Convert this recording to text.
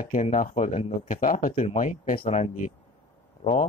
لكن ناخذ انه كثافة المي، فيصير عندي rho.